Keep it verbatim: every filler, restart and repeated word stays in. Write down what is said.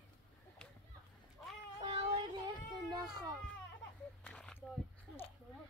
خواهی ریخت نخواه.